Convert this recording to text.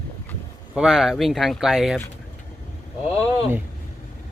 เพราะว่าวิ่งทางไกลครับ โอ้ นี่